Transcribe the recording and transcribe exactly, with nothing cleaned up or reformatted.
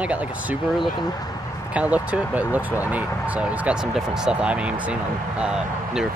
Of got like a Subaru looking kind of look to it, but it looks really neat. So he's got some different stuff that I haven't even seen on uh, newer.